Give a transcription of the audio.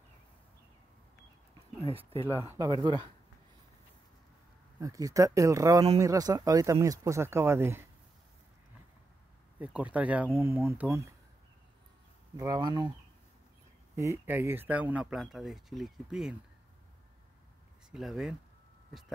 La verdura. Aquí está el rábano, mi raza. Ahorita mi esposa acaba de cortar ya un montón rábano. Y ahí está una planta de chiliquipín. Si la ven, está.